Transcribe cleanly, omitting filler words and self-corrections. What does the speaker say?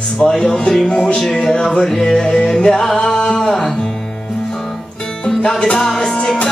Свое дремучее время, когда растекается.